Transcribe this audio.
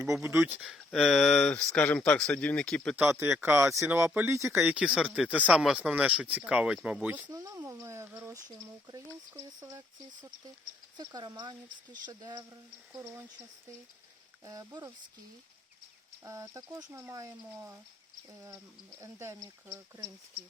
Бо будуть, скажімо так, садівники питати, яка цінова політика, які сорти. Це саме основне, що цікавить, мабуть. В основному ми вирощуємо української селекції сорти. Це караманівський шедевр, корончастий, боровський. Також ми маємо ендемік кримський.